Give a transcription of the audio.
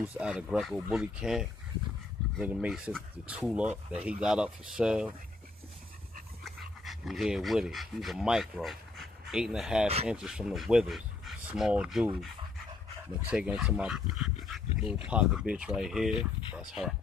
Out of Greco Bully Camp. Little mate sister Tulip that he got up for sale. We here with it. He's a micro. 8.5 inches from the withers. Small dude. I'm gonna take him to my little pocket bitch right here. That's her.